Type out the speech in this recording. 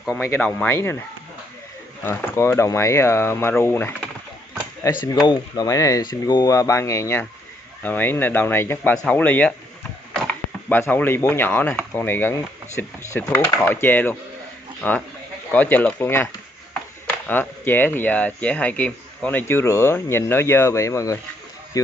Có mấy cái đầu máy nữa nè. Có đầu máy Maru này. Ê, Singu, đầu máy này Singu 3000 nha. Đầu máy này, đầu này chắc 36 ly á. 36 ly bố nhỏ nè, con này gắn xịt thuốc khỏi chê luôn. Đó, có trợ lực luôn nha. Đó, chế thì chế hai kim. Con này chưa rửa, nhìn nó dơ vậy mọi người. Chưa.